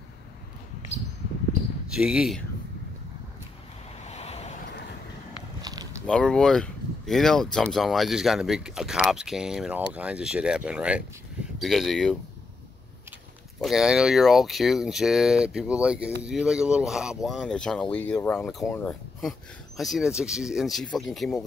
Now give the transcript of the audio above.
Cheeky. Lover boy. You know, Tum Tum, I just got in a big, a cops came and all kinds of shit happened, right? Because of you. Fucking, I know you're all cute and shit. People like, you're like a little hot blonde. They're trying to lead you around the corner. I seen that chick, and she fucking came up with